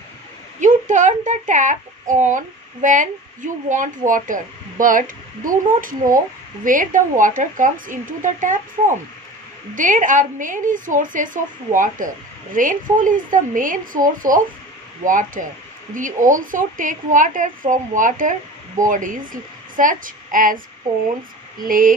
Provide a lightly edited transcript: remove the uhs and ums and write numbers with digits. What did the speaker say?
You turn the tap on when you want water, but do not know where the water comes into the tap from. There are many sources of water. Rainfall is the main source of water. We also take water from water bodies such as ponds, lakes.